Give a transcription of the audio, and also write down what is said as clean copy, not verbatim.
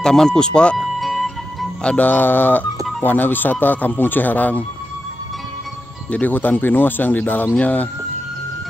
Taman Puspa ada wana wisata Kampung Ciherang. Jadi hutan pinus yang di dalamnya.